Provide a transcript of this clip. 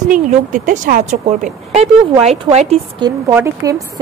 Look দিতে সাহায্য করবেন। Baby white white skin body cream.